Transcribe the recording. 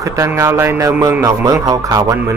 ၶိုတ်းတၼ်းငဝ်းလၢႆး ၼႂ်းမိူင်းၼွၵ်ႈမိူင်းႁဝ်းၶႃႈ ဝၼ်းမိူဝ်ႈ